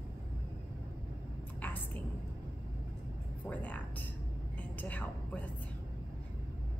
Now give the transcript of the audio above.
Asking for that and to help with.